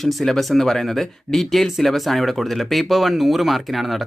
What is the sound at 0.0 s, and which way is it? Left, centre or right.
Speech, centre.